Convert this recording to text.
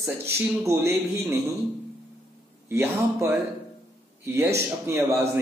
सचिन गोले भी नहीं। यहाँ पर यश अपनी आवाज।